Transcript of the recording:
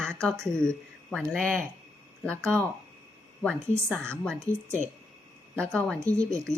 ก็คือวันแรก แล้วก็ วันที่ 3 วันที่ 7 แล้วก็วันที่ 21 หรือ